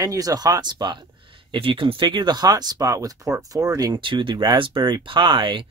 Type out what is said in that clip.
Use a hotspot. If you configure the hotspot with port forwarding to the Raspberry Pi,